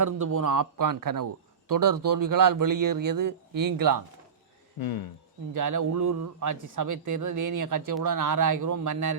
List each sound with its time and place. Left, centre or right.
0.0 s a man's voice: right
4.8 s speech: left
5.5 s a man's voice: right